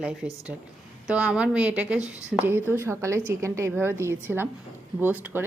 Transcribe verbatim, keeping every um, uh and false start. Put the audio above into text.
Lifestyle. তো আমার মেয়েটাকে যেহেতু সকালে চিকেনটা এভাবে দিয়েছিলাম বোস্ট করে।